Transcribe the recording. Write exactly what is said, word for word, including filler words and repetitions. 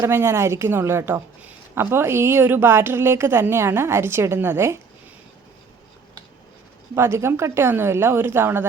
ഞാൻ അരിക്കുന്നുള്ളൂ കേട്ടോ. അപ്പോൾ ഈ ഒരു ബാറ്ററിലേക്ക് തന്നെയാണ് അരിച്ചിടുന്നത്. അപ്പോൾ അധികം കട്ടയൊന്നുമില്ല, ഒരു തവണ.